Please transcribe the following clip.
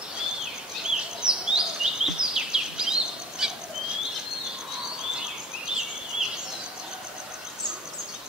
(no speech)